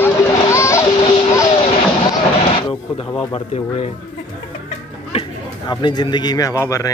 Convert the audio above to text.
लोग खुद हवा भरते हुए अपनी ज़िंदगी में हवा भर रहे हैं।